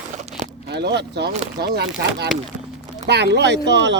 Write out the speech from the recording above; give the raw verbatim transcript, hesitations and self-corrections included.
ขายรถสองสองอันสามอัน บ้านร้อยต่อเรา